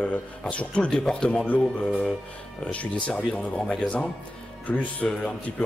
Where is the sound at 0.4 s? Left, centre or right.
Left.